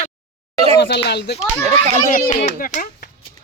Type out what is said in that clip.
লাল দেখ। এটা কালো। দেখা।